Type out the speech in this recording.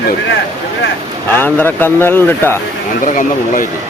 ആന്ധ്ര കന്നുകളുണ്ട് കേട്ടാ. ആന്ധ്ര കന്ന ഫുള്ളായിട്ട്.